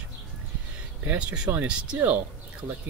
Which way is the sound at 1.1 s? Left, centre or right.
Right.